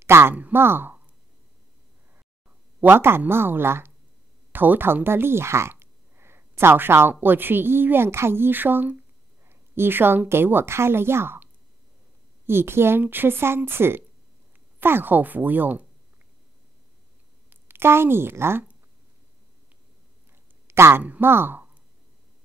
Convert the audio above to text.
感冒。我感冒了，头疼得厉害。早上我去医院看医生，医生给我开了药，一天吃3次，饭后服用。该你了。感冒。